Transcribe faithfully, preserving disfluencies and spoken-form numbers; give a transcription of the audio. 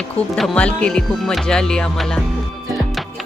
खूप धमाल केली, खूप मजा आली आम्हाला.